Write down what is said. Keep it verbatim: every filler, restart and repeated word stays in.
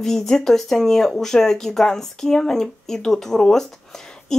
виде, то есть они уже гигантские, они идут в рост. И